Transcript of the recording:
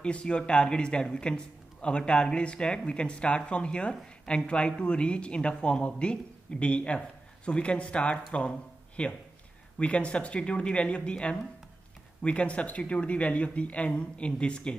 Is your target is that our target is that we can start from here and try to reach in the form of the df. So we can start from here. We can substitute the value of the m, we can substitute the value of the n in this case.